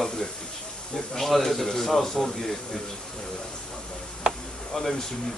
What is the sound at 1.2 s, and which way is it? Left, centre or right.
A man's voice, centre.